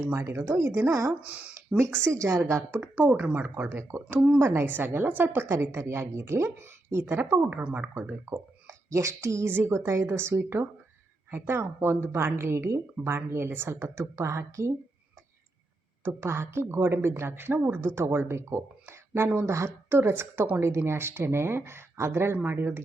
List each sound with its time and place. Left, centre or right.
0.0 s a woman's voice: right
1.2 s speech: centre
2.0 s a woman's voice: right
3.1 s speech: centre
3.5 s a woman's voice: right
7.6 s speech: centre
7.9 s a woman's voice: right
16.0 s a woman's voice: right